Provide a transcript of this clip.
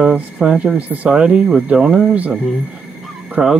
Planetary Society with donors and crowd.